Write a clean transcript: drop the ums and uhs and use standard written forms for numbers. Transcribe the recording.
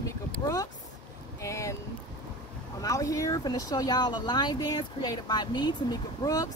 Tamika Brooks, and I'm out here finna show y'all a line dance created by me, Tamekka Brooks.